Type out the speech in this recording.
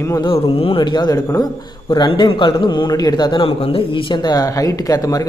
வந்து ஒரு 3 அடியாவது எடுக்கணும். ஒரு 2.75 இருந்து 3 அடி எடுத்தால் தான் நமக்கு வந்து ஈஸியாக அந்த ஹைட்டுக்கு ஏற்ற மாதிரி.